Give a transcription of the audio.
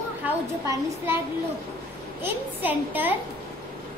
How Japanese flag look. In center.